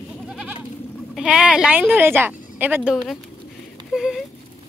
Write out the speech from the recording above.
হ্যাঁ, লাইন ধরে যা, এবার দৌড়।